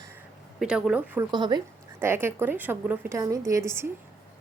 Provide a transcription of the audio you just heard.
পিঠাগুলো ফুলকো হবে। তাই এক এক করে সবগুলো পিঠা আমি দিয়ে দিচ্ছি।